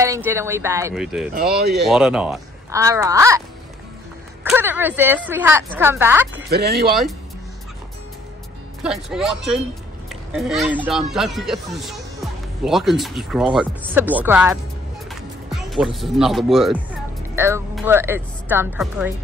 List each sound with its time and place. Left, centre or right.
0.0 s a woman's voice: centre
1.3 s speech: right
1.9 s a woman's voice: centre
4.5 s a woman's voice: centre
6.5 s speech: right
8.8 s speech: centre
15.0 s music: centre
17.4 s a woman's voice: centre